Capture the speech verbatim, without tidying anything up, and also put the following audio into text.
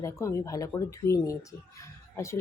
দেখো আমি ভালো করে ধুয়ে নিয়েছি। আসলে।